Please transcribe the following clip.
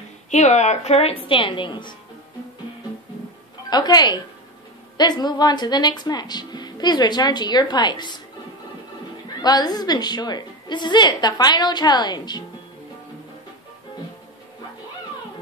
Here are our current standings. Okay, let's move on to the next match. Please return to your pipes. Wow, this has been short. This is it, the final challenge.